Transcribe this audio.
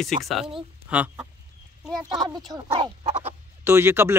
किसी के साथ? नहीं। हाँ। ये तो अभी छोटा है। तो ये कब?